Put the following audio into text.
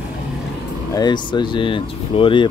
É isso, gente. Floripa.